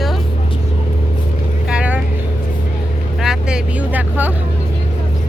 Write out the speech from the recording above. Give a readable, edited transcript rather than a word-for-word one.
কারণ রাতের ভিউ দেখো।